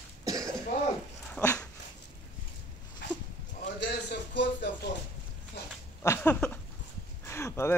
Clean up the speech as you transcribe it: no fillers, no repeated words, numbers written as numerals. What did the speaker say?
Mann! Oh, der ist ja kurz davor. Warte.